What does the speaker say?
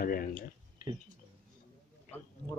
आ जाएंगे। ठीक।